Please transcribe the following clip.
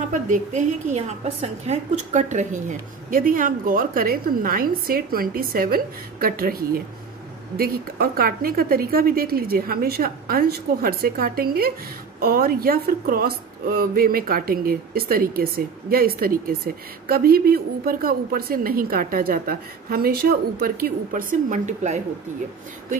पर देखते हैं कि यहाँ पर संख्याएं कुछ कट रही हैं। यदि आप गौर करें तो 9 से 27 कट रही है। देखिए, और काटने का तरीका भी देख लीजिए, हमेशा अंश को हर से काटेंगे और या फिर क्रॉस वे में काटेंगे, इस तरीके से या इस तरीके से। कभी भी ऊपर का ऊपर से नहीं काटा जाता, हमेशा ऊपर की ऊपर से मल्टीप्लाई होती है। तो।